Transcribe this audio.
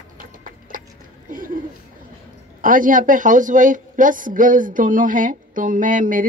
आज यहाँ पे housewife plus girls दोनों हैं, तो मैं मेरी।